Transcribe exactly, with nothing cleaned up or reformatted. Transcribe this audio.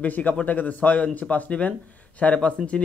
বেশি কাপড় থাকে তো ছয় ইঞ্চি পাশ নেবেন, সাড়ে পাঁচ ইঞ্চি।